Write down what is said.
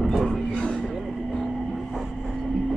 Meron, di ba?